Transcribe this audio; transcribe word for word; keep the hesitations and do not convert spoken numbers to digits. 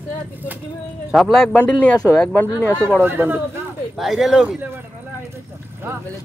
শাপলা এক বান্ডিল নিয়ে আসো, এক বান্ডিল নিয়ে আসো, বড় এক বান্ডিল। বাইরে লোক।